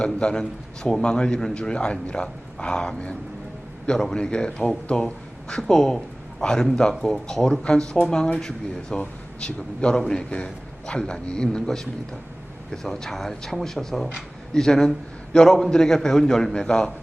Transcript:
연단은 소망을 이루는 줄 앎이라. 아멘. 여러분에게 더욱더 크고 아름답고 거룩한 소망을 주기 위해서 지금 여러분에게 환난이 있는 것입니다. 그래서 잘 참으셔서 이제는 여러분들에게 배운 열매가